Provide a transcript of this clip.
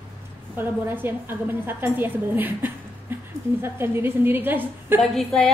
Kolaborasi yang agak menyesatkan sih ya sebenarnya. Menyesatkan diri sendiri guys. Bagi saya.